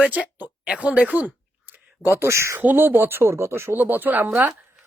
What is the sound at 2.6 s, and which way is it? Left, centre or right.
Speech, right.